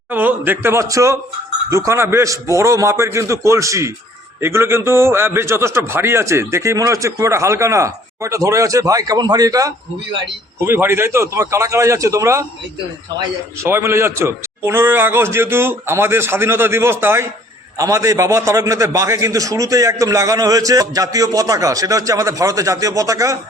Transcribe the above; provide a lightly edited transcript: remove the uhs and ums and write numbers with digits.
দেখতে পাচ্ছ দুখানা বেশ বড় মাপের কিন্তু কলসি, এগুলো কিন্তু বেশ যথেষ্ট ভারী আছে, দেখেই মনে হচ্ছে খুব একটা হালকা না। এটা ধরে আছে ভাই, কেমন ভারী এটা? খুবই ভারী। খুবই ভারী, তাই তো? তোমরা কারা কারা যাচ্ছ? তোমরা এই তো সবাই যাচ্ছে। সবাই মিলে যাচ্ছ। 15ই আগস্ট যেহেতু আমাদের স্বাধীনতা দিবস, তাই আমাদের বাবা তারকনাথের বাঁকে কিন্তু শুরুতেই একদম লাগানো হয়েছে জাতীয় পতাকা, সেটা হচ্ছে আমাদের ভারতের জাতীয় পতাকা।